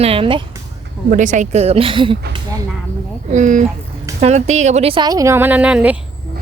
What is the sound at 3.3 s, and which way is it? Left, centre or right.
Speech, right.